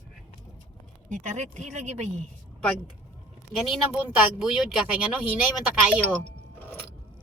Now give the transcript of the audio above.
Nitarit lagi ba ye? Pag ganinang buntag, buyod ka kay ngano hinay man ta kayo.